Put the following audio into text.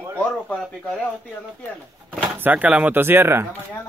Corvo para picareo, tía, no tiene. Saca la motosierra.